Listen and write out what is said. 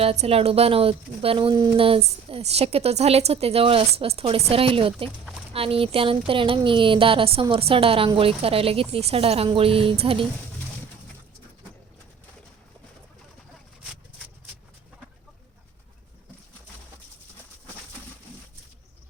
तिळाचे लाडू बनवून शक्यतो झालेच होते, जवळ आसपास थोडेसे राहिले होते. आणि त्यानंतर आहे ना मी दारासमोर सडा रांगोळी करायला घेतली. सडा रांगोळी झाली.